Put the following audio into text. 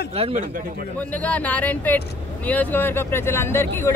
ముందుగా నారాయణపేట్ నియోజకవర్గ ప్రజలందరికీ కూడా.